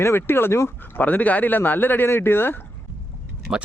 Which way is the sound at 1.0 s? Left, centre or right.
Left.